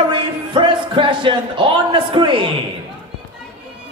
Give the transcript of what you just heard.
Very first question on the screen.